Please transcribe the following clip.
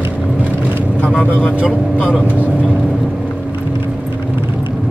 棚田がちょろっとあるんですよね。